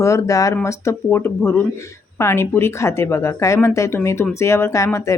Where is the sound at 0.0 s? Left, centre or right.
Left.